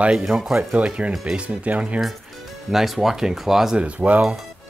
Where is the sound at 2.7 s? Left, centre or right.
Centre.